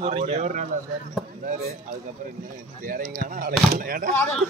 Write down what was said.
ஒரே ஒரு நாள் வந்தாரு. அதுக்கப்புறம் என்ன பேரையும் காணோம், ஆளையும் காணோம். ஏன்டா?